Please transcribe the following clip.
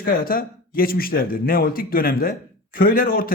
Hayata geçmişlerdir. Neolitik dönemde köyler ortaya